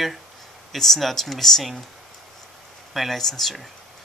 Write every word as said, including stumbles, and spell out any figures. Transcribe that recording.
It's not missing my light sensor.